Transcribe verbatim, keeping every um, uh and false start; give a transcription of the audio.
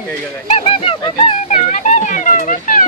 Here you go, guys.